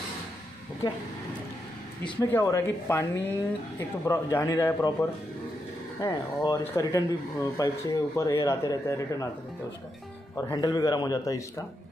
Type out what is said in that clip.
Okay, इसमें क्या हो रहा है कि पानी एक तो जा नहीं रहा है प्रॉपर है, और इसका रिटर्न भी पाइप से ऊपर एयर आते रहता है, रिटर्न आते रहता है उसका, और हैंडल भी गर्म हो जाता है इसका।